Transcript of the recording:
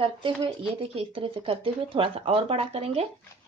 करते हुए ये देखिए इस तरह से करते हुए थोड़ा सा और बड़ा करेंगे।